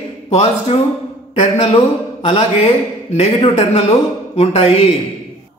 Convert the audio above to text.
Positive terminal అలాగే negative terminal ఉంటాయి.